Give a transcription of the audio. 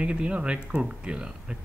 මේකේ තියෙනවා රෙක්රූට් කියලා.